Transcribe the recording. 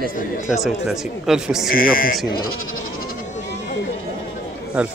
33، 1650 درهم.